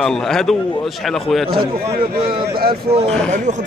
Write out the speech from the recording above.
الله. هادو شحال أخويا؟ هادو خويا ب 1450.